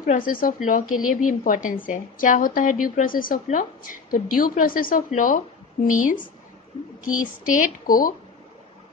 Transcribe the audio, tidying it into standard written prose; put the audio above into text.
Process of law के लिए भी इम्पोर्टेंस है। क्या होता है due process of law? तो due process of law means कि स्टेट को।